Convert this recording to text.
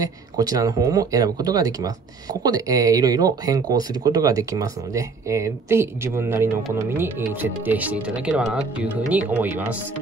こちらの方も選ぶことができます。ここで、いろいろ変更することができますので、ぜひ自分なりの好みに設定していただければなというふうに思います。